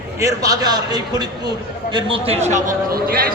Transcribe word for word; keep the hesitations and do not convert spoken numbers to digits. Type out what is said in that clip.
এর বাজার এই ফরিদপুর এর মধ্যে সীমাবদ্ধ।